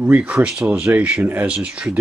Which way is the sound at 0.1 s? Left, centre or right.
Right.